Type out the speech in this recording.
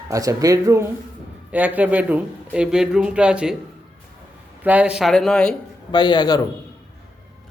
আচ্ছা, বেডরুম, একটা বেডরুম, এই বেডরুমটা আছে প্রায় 9.5 বাই 11।